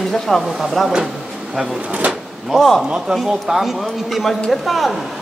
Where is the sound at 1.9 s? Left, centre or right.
Right.